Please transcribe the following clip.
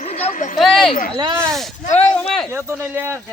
હું જાઉં બધા. એ અલ્યા એ ઓમે. કે તો નહીં લે.